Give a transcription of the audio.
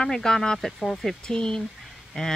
Alarm had gone off at 4:15, and